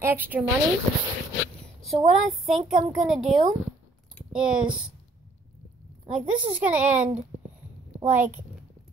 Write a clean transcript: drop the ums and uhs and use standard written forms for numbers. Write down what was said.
Extra money. So what I think I'm gonna do is, like, this is gonna end, like,